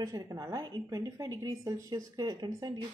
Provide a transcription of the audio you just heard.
இருக்கனால 25 degree செல்சியஸ்க்கு 27 degree.